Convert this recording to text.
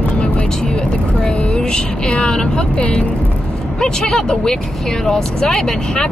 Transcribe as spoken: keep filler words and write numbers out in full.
I'm on my way to the Croge, and I'm hoping I'm gonna check out the wick candles because I have been happy.